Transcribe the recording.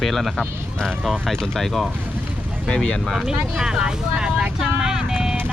ฟซแล้วนะครับก็ใครสนใจก็ แวะเวียนมา มีลูกค้าหลายอยู่ค่ะจากเชียงใหม่แน่